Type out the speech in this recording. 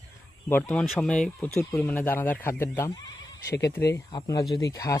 বর্তমান সময়ে প্রচুর পরিমাণে দানাদার খাদ্যের দাম, সেক্ষেত্রে আপনার যদি ঘাস